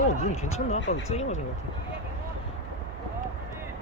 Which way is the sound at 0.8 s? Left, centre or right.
Left.